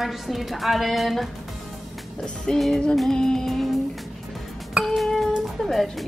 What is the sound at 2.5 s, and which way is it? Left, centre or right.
Speech, left.